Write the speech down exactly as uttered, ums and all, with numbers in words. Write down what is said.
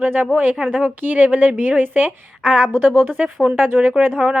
যাব। এখানে দেখো কি লেভেলের ভিড় হয়েছে। আর আব্বু তো বলতেছে ফোনটা জোরে করে ধরো।